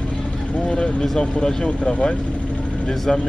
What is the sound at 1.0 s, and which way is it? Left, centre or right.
Speech, centre.